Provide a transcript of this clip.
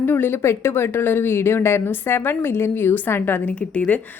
ഉള്ളിൽ പെട്ടുപോയിട്ടുള്ളൊരു വീഡിയോ ഉണ്ടായിരുന്നു. 7 million views ആണ് കേട്ടോ അതിന് കിട്ടിയത്.